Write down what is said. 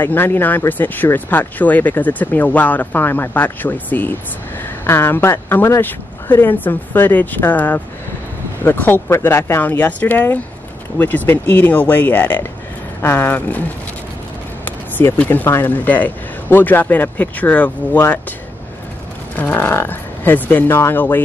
Like 99% sure it's pak choi because it took me a while to find my bok choy seeds. But I'm gonna put in some footage of the culprit that I found yesterday, which has been eating away at it. See if we can find them today. We'll drop in a picture of what has been gnawing away.